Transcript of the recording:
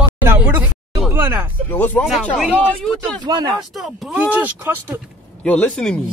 Now, where the f the blunt at? Yo, what's wrong with y'all? He just put the blunt at. He just crushed the. Yo, listen to me.